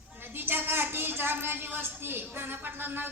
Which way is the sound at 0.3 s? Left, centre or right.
Right.